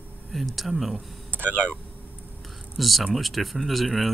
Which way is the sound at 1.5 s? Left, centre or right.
Centre.